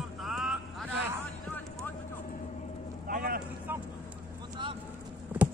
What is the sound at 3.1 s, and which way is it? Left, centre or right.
Vehicle, right.